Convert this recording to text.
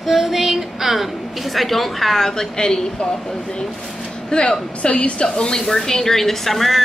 Clothing, because I don't have like any fall clothing because I'm so used to only working during the summer.